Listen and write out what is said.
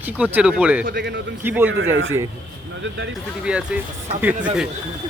কি করছে উপরে, কি বলতে চাইছে? সিসিটিভি আছে, ঠিক আছে।